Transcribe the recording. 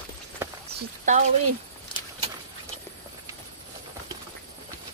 Tsis tau li.